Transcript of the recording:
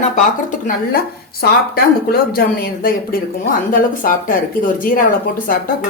ஆனால் பார்க்குறதுக்கு நல்லா சாப்பிட்டா அந்த குலோப் ஜாமுன் இருந்தால் எப்படி இருக்குமோ அந்த அளவுக்கு சாஃப்டாக இருக்குது. இது ஒரு ஜீராவில் போட்டு சாப்பிட்டா.